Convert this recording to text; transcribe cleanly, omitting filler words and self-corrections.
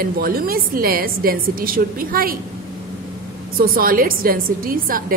When volume is less, density should be high. So solids density